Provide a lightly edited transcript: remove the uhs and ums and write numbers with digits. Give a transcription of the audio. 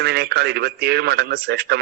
27 മടങ്ങ് ശ്രേഷ്ഠമാണ്.